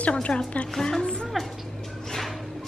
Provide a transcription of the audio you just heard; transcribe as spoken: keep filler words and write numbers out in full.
Don't drop that glass. I'm not.